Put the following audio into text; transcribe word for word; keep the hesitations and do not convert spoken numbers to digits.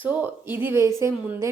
So ఇది వేసే ముందే.